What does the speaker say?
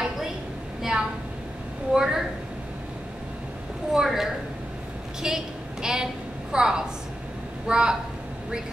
Lightly. Now, quarter, quarter, kick and cross, rock, recover.